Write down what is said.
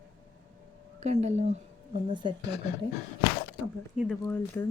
കണ്ടല്ലോ, ഒന്ന് സെറ്റാക്കട്ടെ. അപ്പോൾ ഇതുപോലത്തെ.